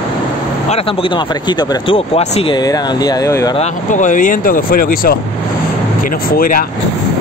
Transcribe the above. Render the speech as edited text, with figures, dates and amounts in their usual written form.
Ahora está un poquito más fresquito, pero estuvo cuasi que de verano el día de hoy, ¿verdad? Un poco de viento que fue lo que hizo que no fuera.